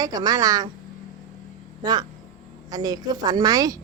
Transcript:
กับมาลาง เนาะ อันนี้คือฝันไหม